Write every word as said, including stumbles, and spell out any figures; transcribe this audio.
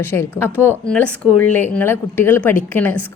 സന്തോഷമായിരിക്കും. അപ്പോൾ നിങ്ങളെ സ്കൂളിൽ നിങ്ങളെ കുട്ടികൾ പഠിക്കണ.